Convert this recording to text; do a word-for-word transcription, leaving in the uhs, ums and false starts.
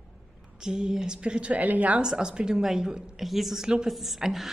Die spirituelle Jahresausbildung bei Jesus Lopez ist ein